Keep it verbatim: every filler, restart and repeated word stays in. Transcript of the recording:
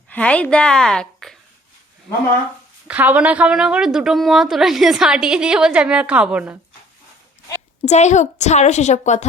হ্যাঁ দেখ, মামা খাবো না খাবো না করে দুটো মোয়া তুলে নিয়ে সাটিয়ে দিয়ে বলছে আমি আর খাবো না। যাই হোক, ছাড়ো সেসব কথা।